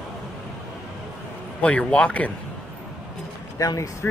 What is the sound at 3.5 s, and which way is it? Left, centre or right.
Speech, left.